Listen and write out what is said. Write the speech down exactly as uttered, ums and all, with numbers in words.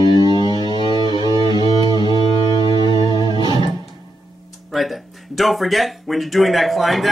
Right there. Don't forget, when you're doing that climb down,